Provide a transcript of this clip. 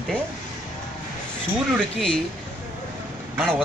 అంటే సూర్యుడికి మన.